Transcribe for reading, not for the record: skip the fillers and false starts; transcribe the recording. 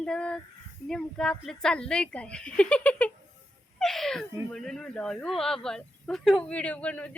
म्हणलं नेमकं आपलं चाललंय काय, म्हणून म्हणलं अयो आबाळ व्हिडिओ बनवते.